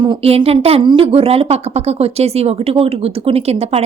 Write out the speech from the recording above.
ఏంటంటే అన్ని గుర్రాలు పక్క పక్కకు వచ్చేసి ఒకటికొకటి గుద్దుకుని కింద.